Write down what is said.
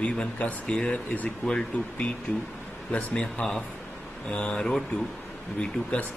V1 का square is equal to P2 plus में half rho 2 V2 का।